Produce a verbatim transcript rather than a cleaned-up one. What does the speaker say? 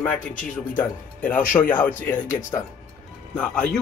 Mac and cheese will be done, and I'll show you how it gets done. Now, are you